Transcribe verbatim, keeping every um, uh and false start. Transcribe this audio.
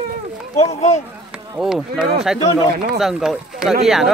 Ô, nó nó sai cùng rồi, dần rồi, dần ý à.